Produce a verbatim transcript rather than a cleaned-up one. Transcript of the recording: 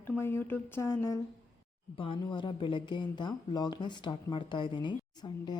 To my YouTube channel. ಭಾನುವಾರ ಬೆಳಗ್ಗೆಯಿಂದ ವ್ಲಾಗ್ನ ಸ್ಟಾರ್ಟ್ ಮಾಡ್ತಾ ಇದ್ದೀನಿ. ಸಂಡೇ.